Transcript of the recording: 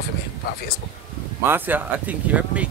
For me on Facebook. Marcia, I think you're big.